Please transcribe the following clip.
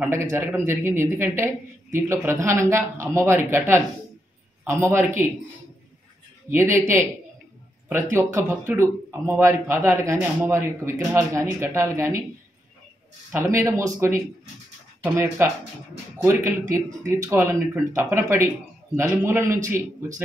పండగ జరగడం జరిగింది. ఎందుకంటే దీంట్లో ప్రధానంగా అమ్మవారి ఘటాలు, అమ్మవారికి ఏదైతే ప్రతి ఒక్క భక్తుడు అమ్మవారి పాదాలు కానీ, అమ్మవారి యొక్క విగ్రహాలు కానీ, ఘటాలు కానీ తల మీద మోసుకొని తమ యొక్క కోరికలు తీర్చుకోవాలన్నటువంటి తపన పడి నలుమూలల నుంచి వచ్చిన.